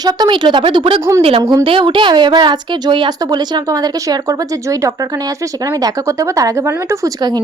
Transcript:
সব তো মিটলো, তারপরে দুপুরে ঘুম দিলাম। ঘুম দিয়ে উঠে আমি এবার আজকে জয়ী আসতে বলেছিলাম তোমাদেরকে শেয়ার করবো যে জয়ী ডক্টরখানায় আসবে, সেখানে আমি দেখা করতে যাবো। তার আগে ভাবলাম একটু ফুচকা খেয়ে।